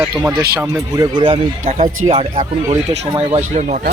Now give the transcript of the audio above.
তোমাদের সামনে ঘুরে ঘুরে আমি দেখাচ্ছি। আর এখন ঘড়িতে সময় বাজলো 9টা।